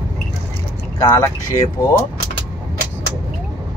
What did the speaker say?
కాలక్షేపో.